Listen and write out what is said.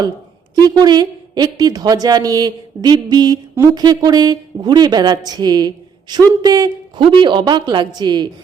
কি করে একটি ধ্বজা নিয়ে দিব্যি মুখে করে ঘুরে বেড়াচ্ছে। শুনতে খুবই অবাক লাগছে।